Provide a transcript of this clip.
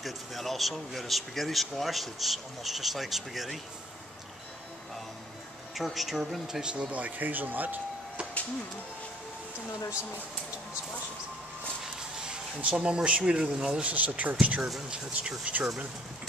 Good for that also. We got a spaghetti squash that's almost just like spaghetti. Turk's turban tastes a little bit like hazelnut. I didn't know there's so many different squashes. And some of them are sweeter than others. This is a Turk's turban. That's Turk's turban.